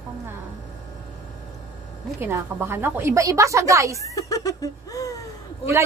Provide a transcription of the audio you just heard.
Ako na. Ay, kinakabahan ako. Iba-iba siya, guys. Ilan?